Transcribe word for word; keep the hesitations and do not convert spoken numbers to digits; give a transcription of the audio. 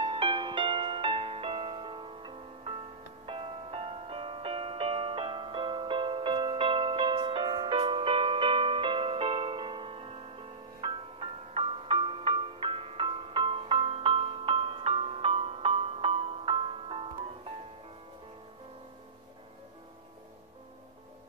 (no speech)